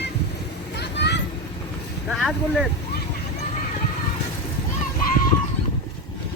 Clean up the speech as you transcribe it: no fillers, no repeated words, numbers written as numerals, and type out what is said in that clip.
आज बोलले.